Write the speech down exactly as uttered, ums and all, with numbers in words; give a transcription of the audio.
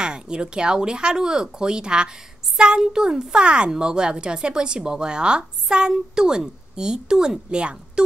이렇게요. 우리 하루 거의 다 三顿饭 먹어요. 그죠? 세 번씩 먹어요. 三顿, 一顿, 两顿.